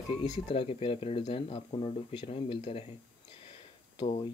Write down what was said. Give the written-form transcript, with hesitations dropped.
कि इसी तरह के प्यारे प्यारे डिज़ाइन आपको नोटिफिकेशन में मिलते रहें। तो।